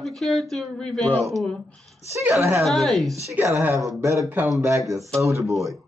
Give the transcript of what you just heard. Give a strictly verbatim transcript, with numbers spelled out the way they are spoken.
A character revamp. Bro, Or she gotta have the, nice. she gotta have a better comeback than Soulja Boy.